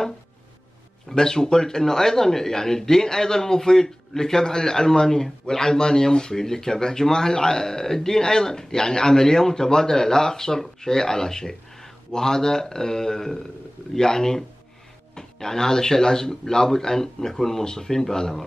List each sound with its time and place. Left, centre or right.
1.1 s speech: left